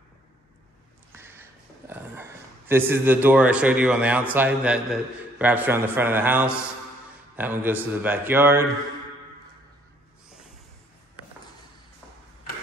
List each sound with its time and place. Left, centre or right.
1.1 s a man's voice: centre